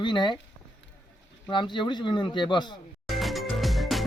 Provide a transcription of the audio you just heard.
नवीन आहे, पण आमची एवढीच विनंती आहे बस.